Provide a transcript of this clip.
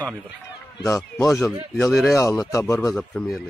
Sami vrh. Da, može li, je li realna ta borba za Premier League?